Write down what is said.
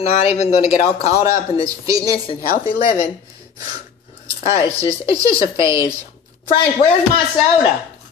Not even going to get all caught up in this fitness and healthy living. It's just a phase. Frank, where's my soda?